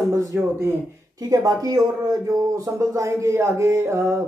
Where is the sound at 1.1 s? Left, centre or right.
Right.